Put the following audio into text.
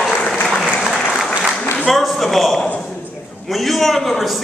First of all, when you are on the